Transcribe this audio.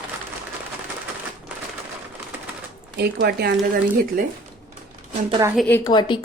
एक वाटी अंदाजाने घेतले. नंतर आहे एक वाटी.